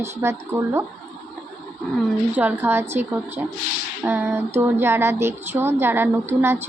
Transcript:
আশীর্বাদ করলো, জল খাওয়াচ্ছে করছে। তো যারা দেখছো, যারা নতুন আছো।